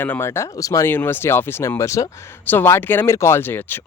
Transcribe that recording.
అన్నమాట Osmania university office numbers. So వాటికైనా మీరు call చేయొచ్చు.